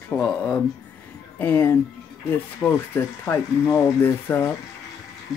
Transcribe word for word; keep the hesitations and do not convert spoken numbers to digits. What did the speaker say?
Club, and it's supposed to tighten all this up.